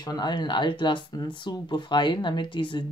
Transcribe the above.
Von allen Altlasten zu befreien, damit diese